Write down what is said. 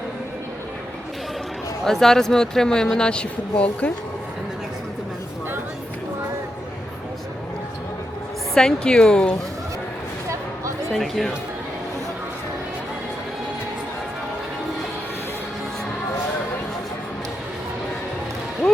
А зараз ми отримуємо наші футболки. Thank you. Thank you.